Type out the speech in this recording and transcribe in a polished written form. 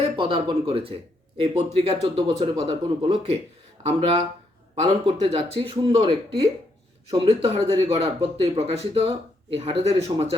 পদার্পণ করেছে। এই পত্রিকার 14 বছরের পদার্পণ উপলক্ষে আমরা পালন করতে যাচ্ছি সুন্দর একটি সমৃদ্ধ হাটহাজারী গড়ার প্রত্যয় প্রকাশিত এই হাটহাজারী সমাচার।